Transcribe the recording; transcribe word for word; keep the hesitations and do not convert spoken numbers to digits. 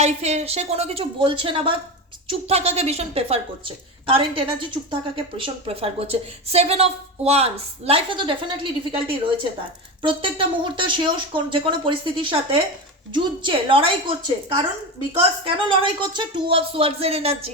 লাইফে সে কোনো কিছু বলছে না বা চুপ থাকাকে ভীষণ প্রেফার করছে। কারেন্ট এনার্জি চুপ থাকাকে ভীষণ প্রেফার করছে। Seven of wands, লাইফে তো ডেফিনেটলি ডিফিকাল্টি রয়েছে তার। প্রত্যেকটা মুহূর্তে সেও যে কোনো পরিস্থিতির সাথে যুঝছে, লড়াই করছে। কারণ because কেন লড়াই করছে? Two of সোয়ার্ডসের energy.